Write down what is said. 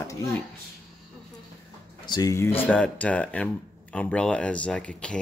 To eat. So you use that umbrella as like a